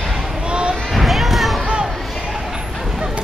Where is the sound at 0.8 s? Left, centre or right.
Centre.